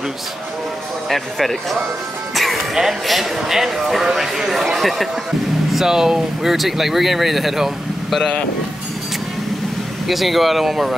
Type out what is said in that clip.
And for FedEx. And right here. So we were getting ready to head home, but I guess we can go out on one more run.